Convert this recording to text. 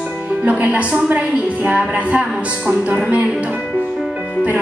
Lo que en la sombra inicia abrazamos con tormento. Pero